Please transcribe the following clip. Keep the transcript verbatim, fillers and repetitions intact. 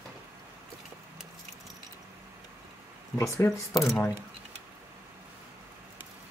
Браслет стальной.